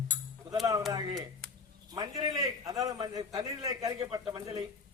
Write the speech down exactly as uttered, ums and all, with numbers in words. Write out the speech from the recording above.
முதலாவதாக மஞ்சளிலே, அதாவது மஞ்சள் தண்ணீரிலே கரைக்கப்பட்ட மஞ்சளை.